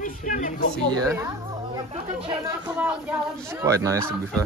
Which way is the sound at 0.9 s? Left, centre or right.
Centre.